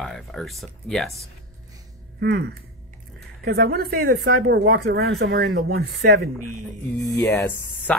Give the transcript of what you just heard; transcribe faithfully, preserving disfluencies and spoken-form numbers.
Or so, yes. Hmm. Because I want to say that Cyborg walks around somewhere in the one seventies. Yes.